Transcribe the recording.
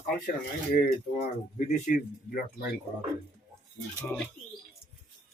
কালসেরা নাই, এ তোমার বিদেশি ব্লাড লাইন করা আছে।